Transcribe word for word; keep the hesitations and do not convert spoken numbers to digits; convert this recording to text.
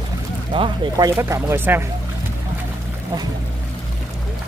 Đó, để quay cho tất cả mọi người xem.